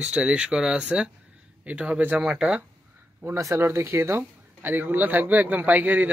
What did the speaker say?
Stylish করা আছে। এটা হবে জামাটা, ওনা সালোয়ার দেখিয়ে দাও। আর এগুলো থাকবে একদম পাইকারি।